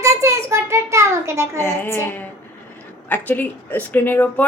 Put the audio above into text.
যাচ্ছে, স্কোয়ারটা আমাকে দেখা যাচ্ছে। হ্যাঁ, অ্যাকচুয়ালি স্ক্রিনের ওপর।